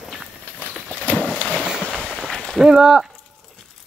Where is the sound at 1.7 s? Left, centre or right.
Centre.